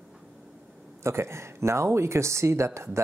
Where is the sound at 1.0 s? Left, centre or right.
Right.